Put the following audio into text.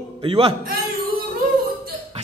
أيوه. الورود.